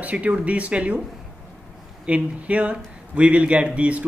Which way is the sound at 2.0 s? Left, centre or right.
Right.